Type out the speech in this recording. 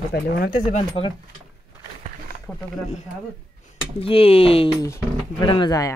पहले होना से बंद पकड़ फोटोग्राफर साहब। ये बड़ा मजा आया।